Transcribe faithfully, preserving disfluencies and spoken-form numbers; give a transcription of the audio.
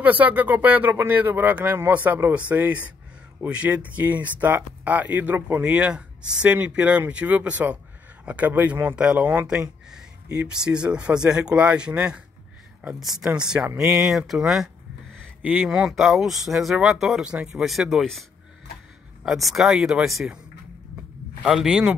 Pessoal que acompanha a hidroponia do Brock, né? Mostrar para vocês o jeito que está a hidroponia semi-pirâmide, viu, pessoal? Acabei de montar ela ontem e precisa fazer a regulagem, né? A distanciamento, né? E montar os reservatórios, né? Que vai ser dois. A descaída vai ser ali no